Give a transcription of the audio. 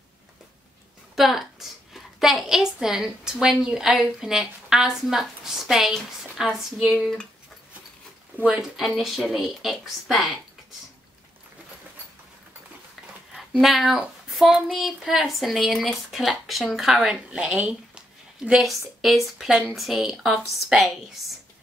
But there isn't, when you open it, as much space as you would initially expect. Now, for me personally, in this collection currently, this is plenty of space.